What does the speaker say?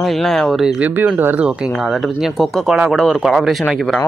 இல்லை ஒரு web event வருது, ஓகேங்களா. அதாட்டு பார்த்தீங்கன்னா கொக்கோ கோலா கூட ஒரு கொலாபரேஷன் வைக்க போகிறாங்க.